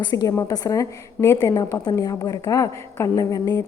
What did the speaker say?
வாசுகி அம்மா பேசுகிறேன். நேற்று என்ன பார்த்தா ஞாபகம் இருக்கா? கண்ணை வெண்ணையை.